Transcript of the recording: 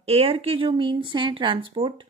air के जो means हैं ट्रांसपोर्ट,